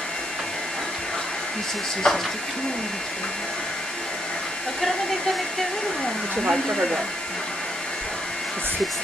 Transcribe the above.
Too hard for her to. It slips.